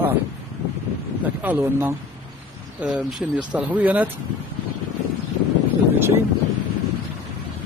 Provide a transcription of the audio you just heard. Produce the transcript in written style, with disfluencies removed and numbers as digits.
Hekk qalulna xi nies tal-ħwienet fil-viċin.